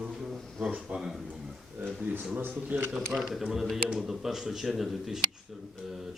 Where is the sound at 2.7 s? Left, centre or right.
Right.